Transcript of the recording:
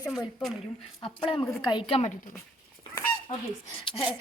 വലിപ്പം വരും, അപ്പോഴേ നമുക്കിത് കഴിക്കാൻ പറ്റത്തുള്ളൂ. ഓക്കെ.